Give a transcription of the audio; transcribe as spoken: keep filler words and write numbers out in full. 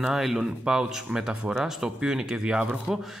Nylon pouch μεταφοράς, το οποίο είναι και διάβροχο.